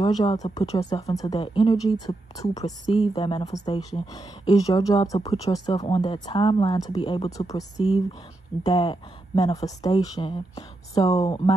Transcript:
Your job to put yourself into that energy to perceive that manifestation. It's your job to put yourself on that timeline to be able to perceive that manifestation. So my